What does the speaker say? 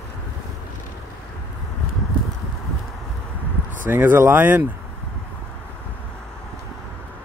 Sing as a lion.